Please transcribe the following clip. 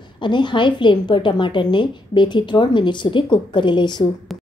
અને high flame પર ટમાટરને 2થી 3 minute સુધી કૂક કરી લઈશું.